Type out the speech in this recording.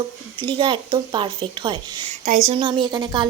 লিগা একদম পারফেক্ট হয়। তাই জন্য আমি এখানে কালো।